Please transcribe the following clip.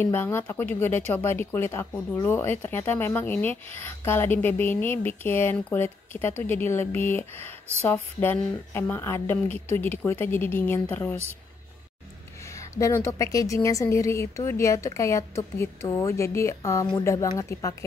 Banget. Aku juga udah coba di kulit aku dulu, ternyata memang ini Caladine BB ini bikin kulit kita tuh jadi lebih soft dan emang adem gitu, jadi kulitnya jadi dingin terus. Dan untuk packagingnya sendiri itu dia tuh kayak tube gitu, jadi mudah banget dipakai.